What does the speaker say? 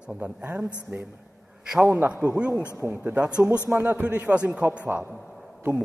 Sondern ernst nehmen. Schauen nach Berührungspunkte. Dazu muss man natürlich was im Kopf haben. Dumm.